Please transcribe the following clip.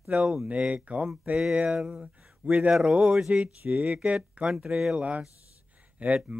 They'll nae compare wi the rosy-cheeked country lass at